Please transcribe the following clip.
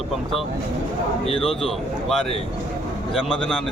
సంకల్పంతో ఈరోజు వారి జన్మదినాన్ని.